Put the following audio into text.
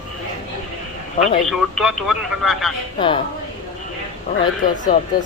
เขาให้ พิสูจน์ตัวตนเพิ่นว่าซั่น ค่ะ เขาให้ตรวจสอบตรวจ